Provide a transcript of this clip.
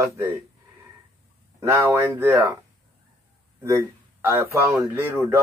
Thursday. Now I went there, I found little.